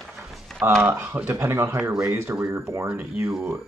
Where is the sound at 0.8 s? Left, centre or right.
Right.